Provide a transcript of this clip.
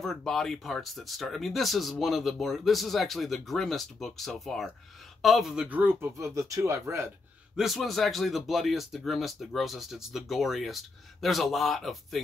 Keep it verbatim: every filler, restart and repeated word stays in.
Body parts that start. I mean, this is one of the more, this is actually the grimmest book so far of the group of, of the two I've read. This one's actually the bloodiest, the grimmest, the grossest. It's the goriest. There's a lot of things.